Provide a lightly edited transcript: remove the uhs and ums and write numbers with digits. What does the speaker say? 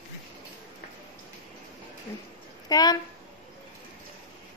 Come.